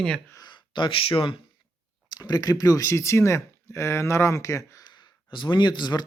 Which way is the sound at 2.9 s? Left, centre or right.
Left.